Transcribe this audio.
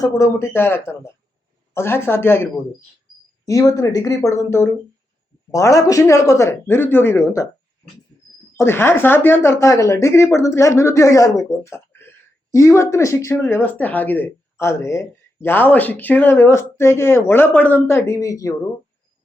ಕೊಡೋ ಮಟ್ಟಿಗೆ ತಯಾರಾಗ್ತಾನಲ್ಲ, ಅದು ಹೇಗೆ ಸಾಧ್ಯ ಆಗಿರ್ಬೋದು? ಇವತ್ತಿನ ಡಿಗ್ರಿ ಪಡೆದಂಥವ್ರು ಬಹಳ ಖುಷಿಯಿಂದ ಹೇಳ್ಕೊತಾರೆ ನಿರುದ್ಯೋಗಿಗಳು ಅಂತ. ಅದು ಹೇಗೆ ಸಾಧ್ಯ ಅಂತ ಅರ್ಥ ಆಗಲ್ಲ. ಡಿಗ್ರಿ ಪಡೆದಂತ ಯಾಕೆ ನಿರುದ್ಯೋಗಿ ಆಗಬೇಕು ಅಂತ. ಇವತ್ತಿನ ಶಿಕ್ಷಣದ ವ್ಯವಸ್ಥೆ ಆಗಿದೆ. ಆದರೆ ಯಾವ ಶಿಕ್ಷಣ ವ್ಯವಸ್ಥೆಗೆ ಒಳಪಡೆದಂಥ DVG ಅವರು.